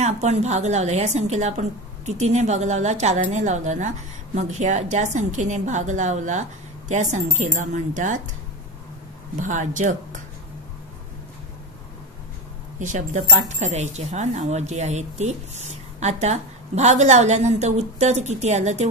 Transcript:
आपण भाग लावला, ह्या संख्येला आपण कितीने भाग लावला? 4ने लावला ना. मग ह्या ज्या संख्येने भाग लावला त्या संख्येला म्हणतात भाजक. हे शब्द पाठ करायचे, हा नावं जी आहेत ती. आता भाग लावल्यानंतर उत्तर किती आलं ते.